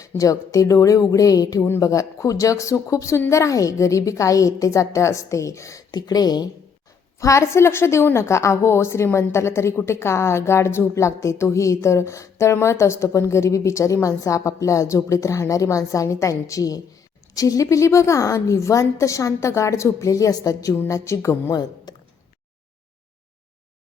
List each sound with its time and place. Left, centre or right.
0.2 s speech: left
5.9 s speech: left
7.2 s a woman's voice: left
20.7 s a woman's voice: left
21.5 s speech: left